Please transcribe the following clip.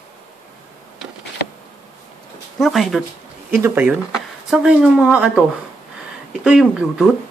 Ano kaya ito? Ito pa yun? Saan kayo ng mga ato? Ito yung Bluetooth?